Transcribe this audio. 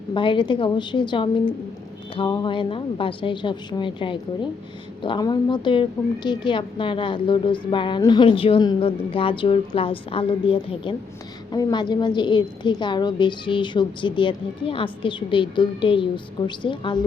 বাইরে থেকে অবশ্যই চাউমিন খাওয়া হয় না, বাসায় সবসময় ট্রাই করি। তো আমার মতো এরকম কে কে আপনারা লোডোস বাড়ানোর জন্য গাজর প্লাস আলু দিয়ে থাকেন? আমি মাঝে মাঝে এর থেকে আরও বেশি সবজি দিয়ে থাকি। আজকে শুধু এই দুইটাই ইউজ করছি, আলু।